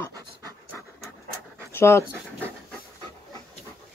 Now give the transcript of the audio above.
شاطر.